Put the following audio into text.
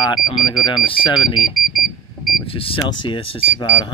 Hot. I'm going to go down to 70, which is Celsius. It's about